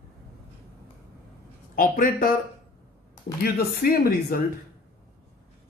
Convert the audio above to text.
Operator give the same result.